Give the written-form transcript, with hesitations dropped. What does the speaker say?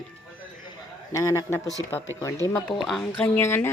Nanganak na po si Puppy Corn. Lima po ang kanyang anak.